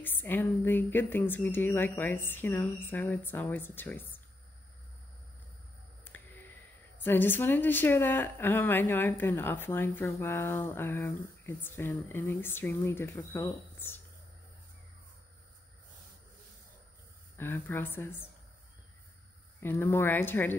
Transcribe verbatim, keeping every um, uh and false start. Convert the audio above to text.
And the good things we do likewise, you know, so it's always a choice. So I just wanted to share that. Um, I know I've been offline for a while. Um, it's been an extremely difficult uh, process. And the more I try to